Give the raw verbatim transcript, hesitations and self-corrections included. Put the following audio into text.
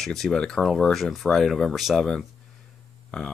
You can see by the kernel version, Friday, November seventh. Uh,